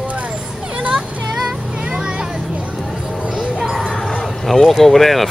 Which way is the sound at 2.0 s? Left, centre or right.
Right.